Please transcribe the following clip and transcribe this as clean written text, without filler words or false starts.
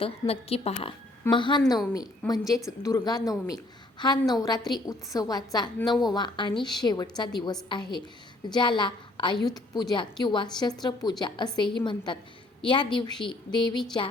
नक्की पहा. महानवमी म्हणजेच दुर्गा नवमी हा नवरात्री उत्सवाचा नववा आणि शेवटचा दिवस आहे, ज्याला आयुध पूजा किंवा शस्त्रपूजा असेही म्हणतात. या दिवशी देवीच्या.